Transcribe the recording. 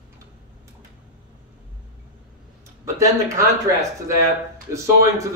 But then the contrast to that is sowing to